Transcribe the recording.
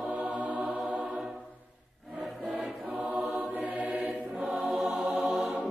At thy call they throng.